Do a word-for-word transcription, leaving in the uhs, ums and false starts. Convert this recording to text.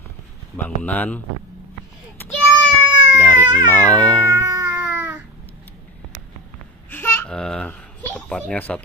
Bangunan dari nol, eh, tepatnya satu.